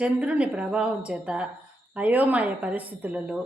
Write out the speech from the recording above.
చంద్రుని ప్రభావం చేత అయోమయ పరిస్థితులలో.